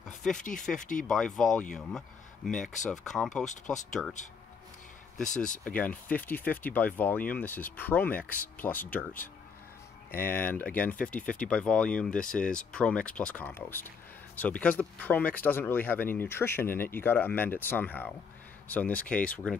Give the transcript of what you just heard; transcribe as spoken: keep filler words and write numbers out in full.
A fifty fifty by volume mix of compost plus dirt. This is, again, fifty fifty by volume. This is ProMix plus dirt. And again, fifty fifty by volume, this is ProMix plus compost. So because the ProMix doesn't really have any nutrition in it, you gotta amend it somehow. So in this case, we're gonna